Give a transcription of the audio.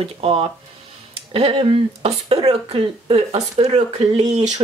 Hogy az öröklés,